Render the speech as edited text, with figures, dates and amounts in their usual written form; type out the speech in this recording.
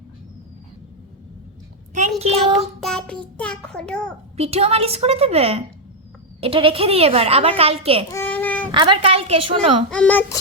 Thank you. পিঠেও মালিশ করে দেবে? এটা রেখে দিই এবার, আবার কালকে, আবার কালকে। শোনো। আমার।